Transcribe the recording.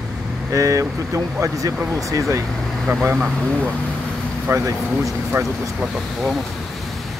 É o que eu tenho a dizer para vocês aí, que trabalha na rua, faz iFood, que faz outras plataformas.